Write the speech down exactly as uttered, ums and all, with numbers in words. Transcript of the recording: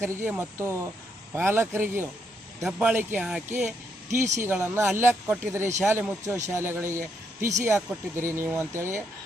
ಮತ್ತು ಪಾಲಕರಿಗೆ ದಬ್ಬಾಳಿಕೆ ಹಾಕಿ ಟಿ ಸಿಗಳನ್ನು ಅಲ್ಯಾಕೆ ಕೊಟ್ಟಿದ್ರಿ, ಶಾಲೆ ಮುಚ್ಚೋ ಶಾಲೆಗಳಿಗೆ ಟಿ ಸಿ ಯಾಕೆ ಕೊಟ್ಟಿದ್ರಿ ನೀವು ಅಂತೇಳಿ.